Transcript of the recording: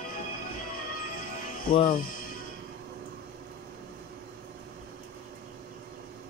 Wow.